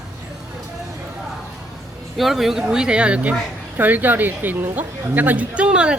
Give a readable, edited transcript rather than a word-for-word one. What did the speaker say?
여러분 여기 보이세요? 이렇게 결결이 이렇게 있는 거? 약간 육쪽 마늘.